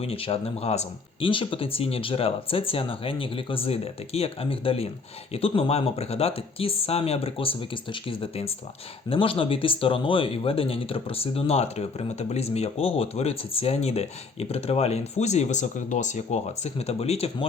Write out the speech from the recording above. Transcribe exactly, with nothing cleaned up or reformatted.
Чадним газом. Інші потенційні джерела – це ціаногенні глікозиди, такі як амігдалін. І тут ми маємо пригадати ті самі абрикосові кісточки з дитинства. Не можна обійти стороною і введення нітропрусиду натрію, при метаболізмі якого утворюються ціаніди, і при тривалій інфузії високих доз якого цих метаболітів можна